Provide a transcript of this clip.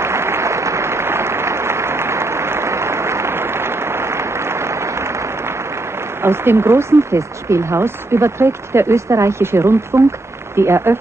Aus dem großen Festspielhaus überträgt der österreichische Rundfunk die Eröffnung.